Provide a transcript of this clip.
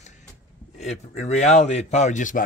In reality, it's probably just about